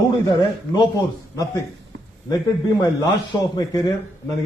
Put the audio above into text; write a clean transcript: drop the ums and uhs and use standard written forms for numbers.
Crowd ಇದ್ದಾರೆ, no force, nothing. Let it be my last show of my career. ನನಗೆ.